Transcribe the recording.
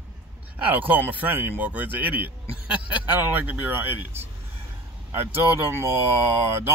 I don't call him a friend anymore because he's an idiot. I don't like to be around idiots. I told him, don't.